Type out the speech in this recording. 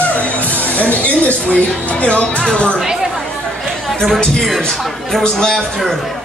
And in this week, you know, there were tears, there was laughter.